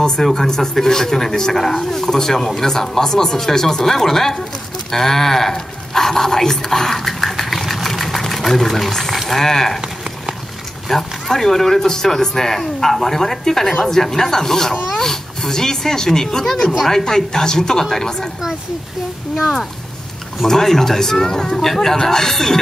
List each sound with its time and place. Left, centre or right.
0.2 s speech: centre
7.1 s sewing machine: centre
8.9 s speech: centre
9.8 s a sound: right
10.9 s speech: centre
20.4 s speech: centre